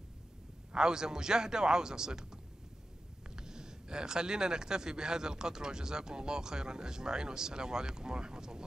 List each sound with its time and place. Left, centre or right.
0.7 s speech: centre